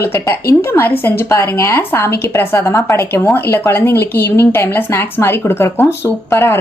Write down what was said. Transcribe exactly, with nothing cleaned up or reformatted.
கொழுக்கட்டை இந்த மாதிரி செஞ்சு பாருங்க. சாமிக்கு பிரசாதமாக படைக்கவும் இல்லை குழந்தைங்களுக்கு ஈவினிங் டைமில் ஸ்நாக்ஸ் மாதிரி கொடுக்கறக்கும் சூப்பராக.